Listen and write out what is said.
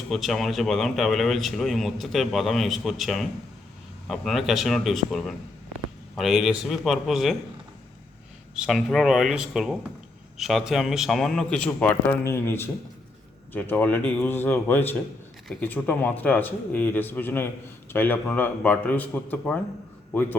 করছি। আমার কাছে বাদামটা অ্যাভেলেবেল ছিল এই মুহূর্তে, তাই বাদাম ইউজ করছি আমি। আপনারা cashew nut use করবেন। আর এই রেসিপি পারপোজে sunflower oil use করব। সাথে আমি সামান্য কিছু বাটার নিয়ে নিয়েছি, যেটা অলরেডি ইউজ হয়েছে, তো কিছুটা মাত্রা আছে। এই রেসিপির জন্য চাইলে আপনারা বাটার ইউজ করতে পারেন উইথ।